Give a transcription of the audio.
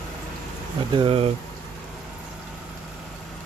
Ada.